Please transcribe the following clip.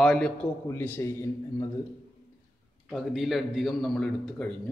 ഖാലിഖു കുല്ലി ഷൈഇൻ എന്നത് പകുതിയിലധികം നമ്മൾ എടുത്തു കഴിഞ്ഞു.